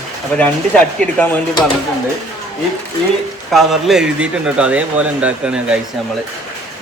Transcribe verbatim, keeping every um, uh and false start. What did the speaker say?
അപ്പൊ രണ്ട് ചട്ടി എടുക്കാൻ വേണ്ടി പറഞ്ഞിട്ടുണ്ട്. ഈ ഈ കവറിൽ എഴുതിയിട്ടുണ്ട് കേട്ടോ. അതേപോലെ ഉണ്ടാക്കുകയാണ് ഗൈസ് നമ്മള്.